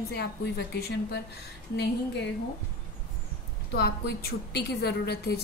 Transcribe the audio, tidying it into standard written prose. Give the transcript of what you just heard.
से आप कोई वेकेशन पर नहीं गए हो तो आपको एक छुट्टी की ज़रूरत है।